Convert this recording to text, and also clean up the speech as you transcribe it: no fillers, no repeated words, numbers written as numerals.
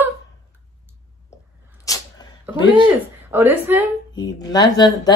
Who this? Oh, this him? That's.